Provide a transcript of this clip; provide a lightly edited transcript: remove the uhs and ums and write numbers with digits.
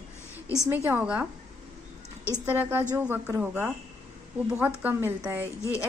इसमें क्या होगा, इस तरह का जो वक्र होगा वो बहुत कम मिलता है। ये।